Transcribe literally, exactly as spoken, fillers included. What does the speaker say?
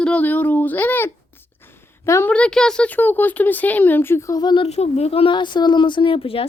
Sıralıyoruz. Evet. Ben buradaki aslında çoğu kostümü sevmiyorum. Çünkü kafaları çok büyük ama sıralamasını yapacağız.